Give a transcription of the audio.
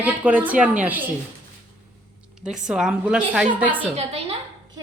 Packet করেছি আর নিয়ে আসছি। দেখছো আমগুলার সাইজ দেখছো? তাই না?